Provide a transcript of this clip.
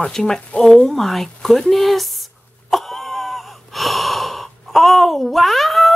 Watching my, oh my goodness. Oh, wow.